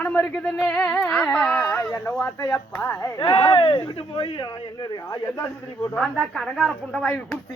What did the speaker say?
இருக்குதுன்னு என்ன வார்த்தையப்பா. போய் எங்க எந்த ஆஸ்பத்திரி போட்டோம்? அந்த கடங்கார புண்டை வாயில் குர்த்தி.